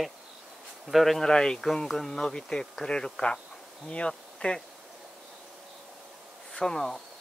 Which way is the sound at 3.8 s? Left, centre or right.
Left.